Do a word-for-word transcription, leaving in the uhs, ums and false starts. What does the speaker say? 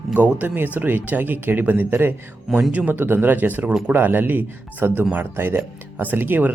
ಗೌತಮಿ ಹೆಸರು ಹೆಚ್ಚಾಗಿ ಕೇಳಿ ಬಂದಿದ್ದರೆ, ಮಂಜು ಮತ್ತು ಧನರಾಜ್ ಹೆಸರುಗಳು ಕೂಡ ಅಲ್ಲಲ್ಲಿ ಸದ್ದು ಮಾಡ್ತಾ ಇದೆ. ಅಸಲಿಗೆ ಇವರ.